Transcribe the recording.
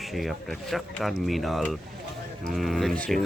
সেই আপনার truck terminal.